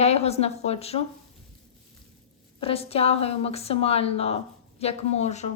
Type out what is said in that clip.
Я його знаходжу, розтягую максимально, як можу.